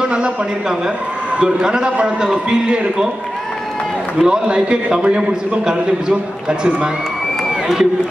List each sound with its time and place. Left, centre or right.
0.0 s a man's voice: centre
4.2 s a man's voice: centre
7.6 s speech: centre